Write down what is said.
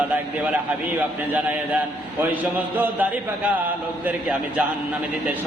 ডাক দিয়ে বলে, হাবিব আপনি জানাইয়ে দেন, ওই সমস্ত দাড়ি পাকা লোকদেরকে আমি জাহান্নামে দিতে।